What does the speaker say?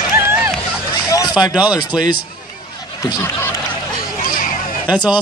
$5, please. That's awesome.